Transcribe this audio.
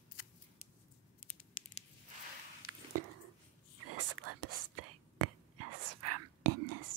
This lipstick is from Innisfree.